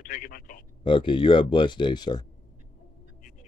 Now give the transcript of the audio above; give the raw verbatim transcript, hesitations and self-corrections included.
Taking my call. Okay, you have a blessed day, sir. You too.